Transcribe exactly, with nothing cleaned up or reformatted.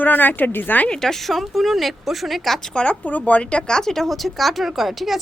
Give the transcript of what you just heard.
পুরানো একটা ডিজাইন, এটা সম্পূর্ণ নেক পোর্শনে কাজ করা, পুরো বডিটা কাজ, এটা হচ্ছে কাটার করা, ঠিক আছে।